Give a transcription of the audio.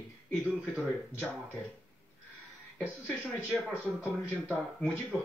ঈদ উল ফিতরের জামাতের। অ্যাসোসিয়েশনের চেয়ারপারসন কমিউনিটি নেতা মুজিব।